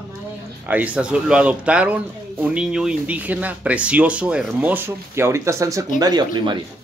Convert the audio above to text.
Ahí está, lo adoptaron, un niño indígena, precioso, hermoso, que ahorita está en secundaria o primaria.